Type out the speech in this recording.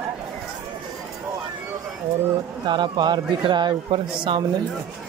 और तारा पहाड़ दिख रहा है ऊपर सामने।